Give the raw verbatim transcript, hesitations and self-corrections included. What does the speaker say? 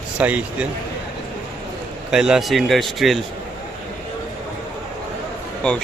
साहित्य कैलास इंडस्ट्रियल. पाहू.